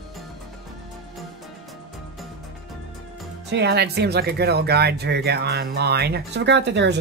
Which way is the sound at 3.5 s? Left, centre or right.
Right.